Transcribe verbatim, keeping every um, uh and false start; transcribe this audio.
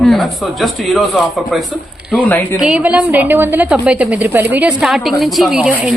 So just ఈ రోజు offer price two ninety. కేవలం రెండు వందల తొంభై తొమ్మిది రూపాయలు. వీడియో స్టార్టింగ్ నుంచి వీడియో.